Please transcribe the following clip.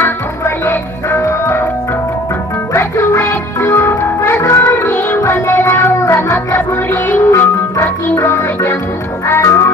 Maombolezo. Watu wetu wazuri wamelala makaburini wakingoja Mungu arudi.